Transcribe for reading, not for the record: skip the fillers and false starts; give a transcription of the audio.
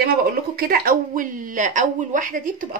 زي ما بقول لكم كده، أول واحدة دي بتبقى.